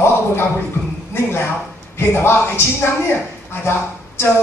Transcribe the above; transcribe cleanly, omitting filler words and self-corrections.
ว่ากระบวนการผลิตคุณนิ่งแล้ว เพียงแต่ว่าไอ้ชิ้นนั้นเนี่ยอาจจะเจอ